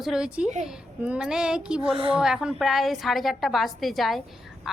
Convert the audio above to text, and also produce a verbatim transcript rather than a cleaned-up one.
বসে রয়েছি, মানে কি বলবো, এখন প্রায় সাড়ে চারটা বাজতে যায়।